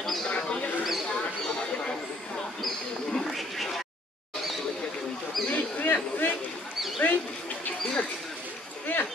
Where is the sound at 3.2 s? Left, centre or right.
Centre.